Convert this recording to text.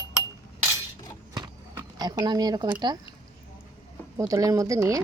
এখন আমি এরকম একটা বোতলের মধ্যে নিয়ে।